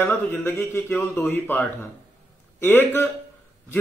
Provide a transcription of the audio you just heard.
ना तो जिंदगी के केवल दो ही पार्ट हैं। एक।